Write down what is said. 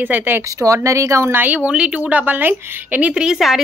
అయితే ఎక్స్ట్రాడినరీగా ఉన్నాయి. Only 299, any 3 saris.